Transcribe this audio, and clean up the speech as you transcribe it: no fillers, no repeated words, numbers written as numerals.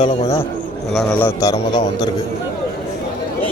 கொஞ்சம் நல்லா நல்லா தரமாக தான் வந்திருக்கு.